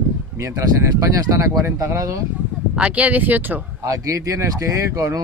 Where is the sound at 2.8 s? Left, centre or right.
Centre.